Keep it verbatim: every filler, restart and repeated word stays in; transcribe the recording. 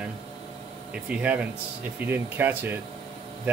If you haven't, if you didn't catch it,